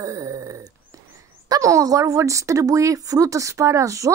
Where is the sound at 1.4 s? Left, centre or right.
Right.